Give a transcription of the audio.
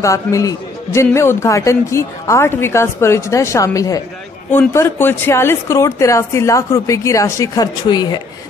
सौगात मिली, जिनमें उद्घाटन की 8 विकास परियोजनाएं शामिल है। उन पर कुल 46 करोड़ 83 लाख रुपए की राशि खर्च हुई है।